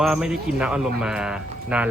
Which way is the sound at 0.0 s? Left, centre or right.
Centre.